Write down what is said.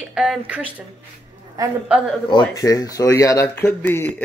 And Christian. And the other boys. Okay, so yeah, that could be.